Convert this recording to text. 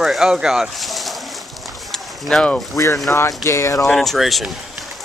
Oh god. No, we are not gay at all. Penetration.